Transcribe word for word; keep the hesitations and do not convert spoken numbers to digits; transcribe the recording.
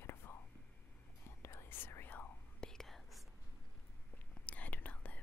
Beautiful and really surreal because I do not live.